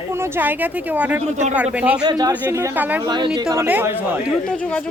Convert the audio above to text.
কোনো জায়গা থেকে অর্ডার করতে পারবেন। এই সুন্দর সুন্দর কালারগুলো নিতে হলে দ্রুত যোগাযোগ।